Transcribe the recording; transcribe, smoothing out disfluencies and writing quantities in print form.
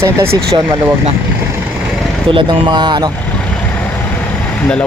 Sa intersection, maluwag na. Tulad ng mga ano, dalawa.